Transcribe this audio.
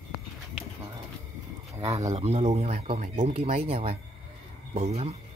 Ra là lụm nó luôn nha các bạn. Con này 4 kg mấy nha các bạn, bự lắm.